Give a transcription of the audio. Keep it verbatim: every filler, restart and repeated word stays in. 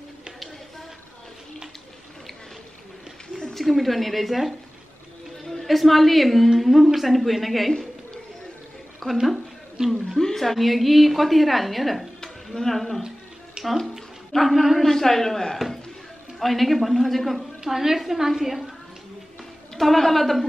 साँच्चीकै मिठो हुने रहेछ। यसमा अलि नुन खुर्सानी पुगेन क्या है खन्न चाल्ने हो कि कतिखेर हाल्ने हो र? होइन कि भन्नु खोजेको। होइन, यस्तो माथि हो। तल तल त।